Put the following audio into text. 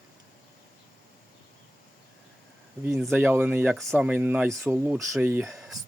Він заявлений як самий найсолодший.